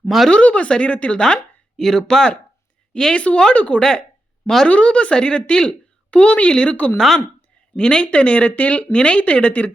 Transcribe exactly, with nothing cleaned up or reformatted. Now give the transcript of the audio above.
மறுரூப சரீரத்தில்தான் இருப்பார். இயேசுவோடு கூட மறுரூப சரீரத்தில் பூமியில் இருக்கும் நாம் நினைத்த நேரத்தில் நினைத்த இடத்திற்கு.